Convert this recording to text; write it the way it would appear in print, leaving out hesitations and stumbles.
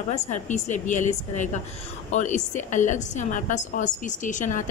पास herpes लेबियालिस कराएगा। और इससे अलग से हमारे पास ऑस्पी स्टेशन आता है।